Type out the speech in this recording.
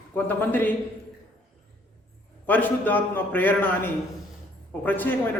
కొంతమంది పరిశుద్ధాత్మ ప్రేరణ అని ఒక ప్రత్యేకమైన.